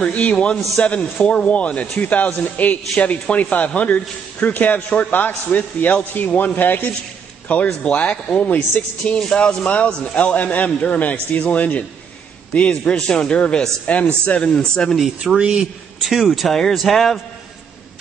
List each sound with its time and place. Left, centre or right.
0.1 s a man's voice: left
15.0 s speech: centre
15.3 s speech: centre
16.0 s speech: centre